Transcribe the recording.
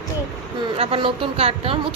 আবার নতুন কার্ড নাও।